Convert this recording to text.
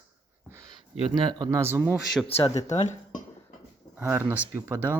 І одна з умов, щоб ця деталь гарно співпадала.